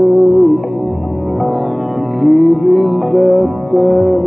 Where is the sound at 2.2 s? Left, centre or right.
Centre.